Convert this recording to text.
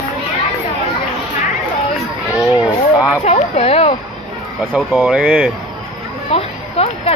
Ồ, cá sấu kìa. Cá sấu to đấy. Có.